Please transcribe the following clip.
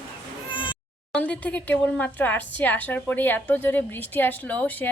মন্দির থেকে কেবলমাত্র আসছি, আসার পরে এত জোরে বৃষ্টি আসলো, সে।